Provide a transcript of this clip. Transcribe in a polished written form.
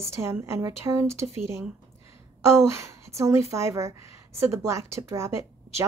Him and returned to feeding. "Oh, it's only Fiver," said the black-tipped rabbit.